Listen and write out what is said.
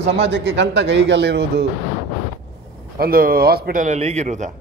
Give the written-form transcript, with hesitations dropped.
ಸಮಾಜಕ್ಕೆ ಕಂಟಕ ಹೀಗೆಲ್ಲ ಇರುವುದು, ಒಂದು ಹಾಸ್ಪಿಟಲಲ್ಲಿ ಹೀಗಿರುವುದಾ?